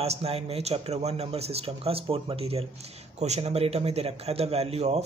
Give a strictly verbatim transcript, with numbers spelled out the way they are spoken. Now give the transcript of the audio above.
Class nine में chapter one number system का support material. Question number eight हमें दे रखा है the value of.